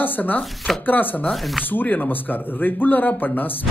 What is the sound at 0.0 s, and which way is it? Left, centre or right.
Speech, left.